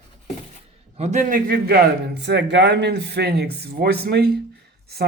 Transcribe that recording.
Годинник від Garmin. Це Garmin Fenix 8.